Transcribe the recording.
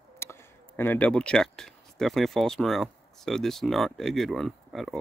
And I double checked. It's definitely a false morel. So this is not a good one at all.